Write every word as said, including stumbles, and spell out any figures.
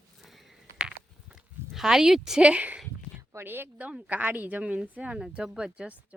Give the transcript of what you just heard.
હાર્યું જ છે, પણ એકદમ કાળી જમીન છે અને જબરજસ્ત.